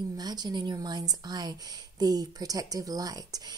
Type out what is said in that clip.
Imagine in your mind's eye the protective light.